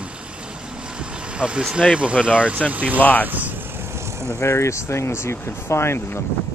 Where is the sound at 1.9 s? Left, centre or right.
Centre.